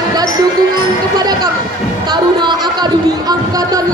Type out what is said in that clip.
Dan dukungan kepada kami, Taruna Akademi Angkatan.